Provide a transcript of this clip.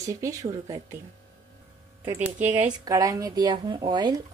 Recipe शुरू करती हूँ। तो देखिए गाइस, कढ़ाई में दिया हूँ ऑयल।